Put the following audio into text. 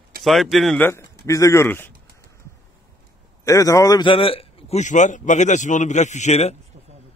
Sahiplenirler. Biz de görürüz. Evet, havada bir tane kuş var. Bakacağız şimdi onun birkaç bir şeyine.